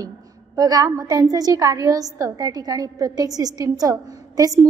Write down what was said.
बघा, मग त्यांचं जे कार्य असतं त्या ठिकाणी प्रत्येक सिस्टीमचं ते स्मूथ.